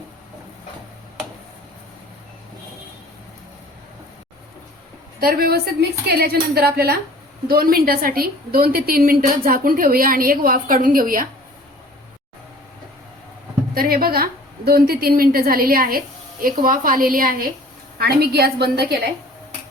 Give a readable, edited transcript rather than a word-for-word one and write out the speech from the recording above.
तर व्यवस्थित मिक्स केल्याच्या नंतर आपल्याला 2 मिनिटासाठी 2 ते 3 मिनिटं झाकून ठेवूया आणि एक वाफ काढून घेऊया. तर हे बघा, 2 ते 3 मिनिटं झालेली आहेत, एक वाफ आलेली आहे आणि मी गॅस बंद केलाय.